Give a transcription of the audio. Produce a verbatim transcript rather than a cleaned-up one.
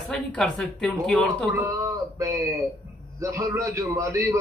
नहीं कर सकते उनकी औरतों को। जफरुल्लाह जुर्मानी।